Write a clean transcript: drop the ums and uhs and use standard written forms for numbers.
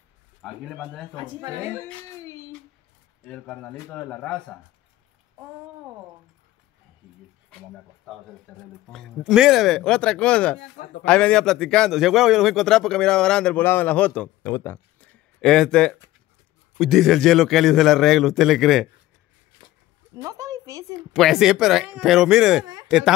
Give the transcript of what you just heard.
Aquí le mandé esto a usted. El carnalito de la raza. Oh. Cómo me ha costado hacer este arreglo y todo. Mire, ve, otra cosa. Ahí venía platicando. Si el huevo yo lo fui a encontrar porque miraba grande el volado en la foto. Me gusta. Uy, dice el hielo que él hizo el arreglo, ¿usted le cree? No está difícil. Pues sí, pero mire, está